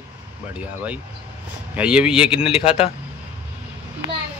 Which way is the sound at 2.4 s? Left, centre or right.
Left.